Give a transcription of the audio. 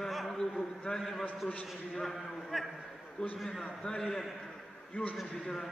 Округ, Дальневосточный федеральный округ. Кузьмина Дарья, Южный федеральный.